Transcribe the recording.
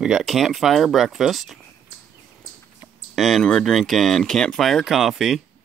We got campfire breakfast, and we're drinking campfire coffee.